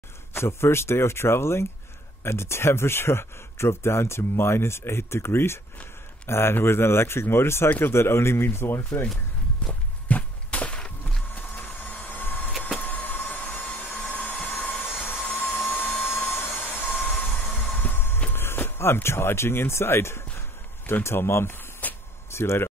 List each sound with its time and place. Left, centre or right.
0.3 s speech: left
9.6 s walk: left
10.0 s a sound: left
11.3 s vehicle: left
12.8 s hair dryer: left
15.2 s dental drill: left
16.0 s a sound: left
16.6 s vehicle: left
17.7 s train: left
18.3 s speech: left
20.3 s a sound: left